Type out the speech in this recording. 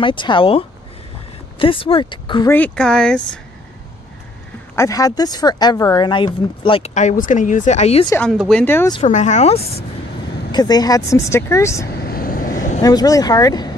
My towel. This worked great, guys. I've had this forever and I was going to use it. I used it on the windows for my house because they had some stickers and it was really hard.